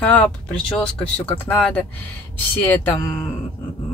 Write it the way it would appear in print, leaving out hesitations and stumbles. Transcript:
Прическа, все как надо. Все там.